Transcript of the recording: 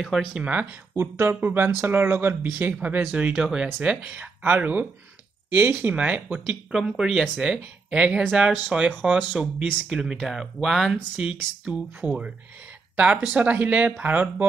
দেশৰ সীমা উত্তৰ পূৰ্বাঞ্চলৰ লগত বিশেষভাৱে জড়িত হৈ আছে আৰু এই সীমাই অতিক্ৰম কৰি আছে 1624 কিলোমিটাৰ, 1624। তাৰপিছত আহিলে ভাৰতবৰ্ষ।